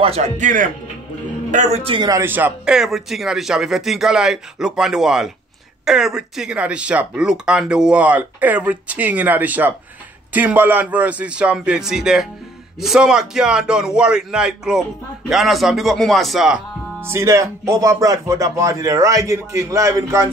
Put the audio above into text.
Watch out, give them. Everything in the shop. Everything in the shop. If you think I lie, look on the wall. Everything in the shop. Look on the wall. Everything in the shop. Timbaland versus Champagne. See there? Summer can't done. Warwick nightclub. You understand? Big up Mumasa. See there? Over Bradford, that party there. Rygin King live in concert.